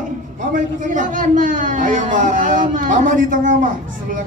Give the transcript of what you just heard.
Mama ikutan, Ma. Silakan, Ma. Ayo, Ma. Halo, Ma. Mama di tengah, Ma. Sebelah.